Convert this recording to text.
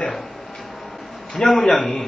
분양 물량이.